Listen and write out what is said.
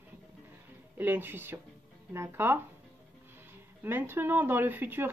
Et l'intuition. D'accord? Maintenant, dans le futur,